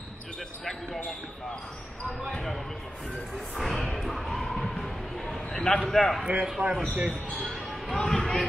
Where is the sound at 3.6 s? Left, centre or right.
Centre.